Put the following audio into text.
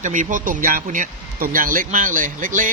จะมีพวกตุ่มยางพวกนี้ตุ่มยางเล็กมากเลยเล็กๆ